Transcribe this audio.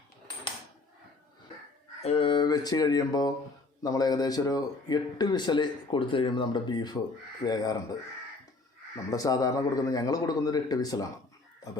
വെച്ച് കഴിയുമ്പോൾ നമ്മൾ ഏകദേശം ഒരു 8 വിസിൽ കൊടുത്തു കഴിയുമ്പോൾ നമ്മുടെ ബീഫ് വേകാറുണ്ട്. നമ്മൾ സാധാരണ കൊടുക്കുന്നത്, ഞങ്ങൾ കൊടുക്കുന്നൊരു 8 വിസിലാണ്. അപ്പോൾ.